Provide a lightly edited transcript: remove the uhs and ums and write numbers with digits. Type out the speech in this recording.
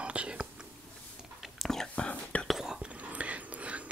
Entier. Il y a 1, 2, 3.